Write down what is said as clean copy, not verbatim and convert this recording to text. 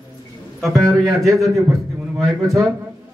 तपाईहरु यहाँ जे जति उपस्थित हुनुभएको छ।